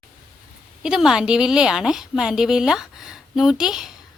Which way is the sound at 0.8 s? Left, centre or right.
Centre.